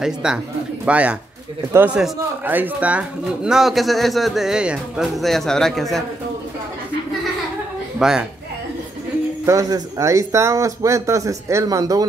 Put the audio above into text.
Ahí está. Vaya. Entonces, ahí está. No, que eso es de ella. Entonces ella sabrá qué hacer. Vaya. Entonces, ahí estamos, pues. Entonces, él mandó una.